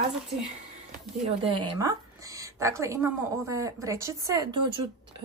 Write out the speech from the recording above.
Dio DM-a. Dakle, imamo ove vrećice, dođu.